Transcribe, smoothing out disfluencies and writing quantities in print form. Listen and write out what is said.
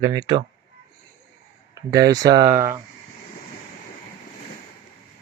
Ganito. Dahil sa